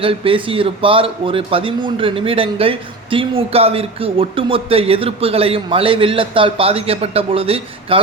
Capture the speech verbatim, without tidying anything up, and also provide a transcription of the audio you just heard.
பேசியிருப்பார். ஒரு பதிமூன்று நிமிடங்கள் திமுகவிற்கு ஒட்டுமொத்த எதிர்ப்புகளையும் மழை வெள்ளத்தால் பாதிக்கப்பட்ட பொழுது.